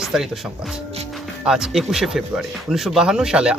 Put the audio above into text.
বিস্তারিত সংবাদ। আজ 21শে ফেব্রুয়ারি 1952 সালে।